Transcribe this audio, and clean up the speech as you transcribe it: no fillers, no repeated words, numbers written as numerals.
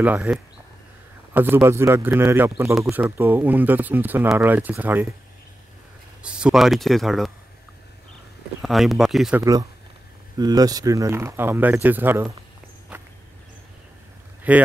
आहे. आजूबाजूला ग्रीनरी आपण बघू शकतो. उंच उंच नारळाची झाडे, सुपारीचे झाडं आणि बाकी सगळं लश ग्रीनरी, आंब्याचे झाडं. हे.